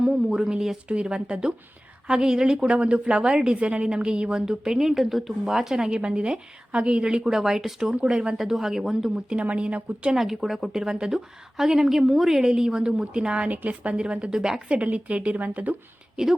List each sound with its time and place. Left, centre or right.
0.3 s a woman's voice: centre
3.5 s a woman's voice: right; by 6.0 s centre
6.0 s a woman's voice: right
7.3 s a woman's voice: centre
8.4 s a woman's voice: centre
9.1 s a woman's voice: right
10.2 s a woman's voice: centre
14.7 s a woman's voice: right
16.2 s a woman's voice: centre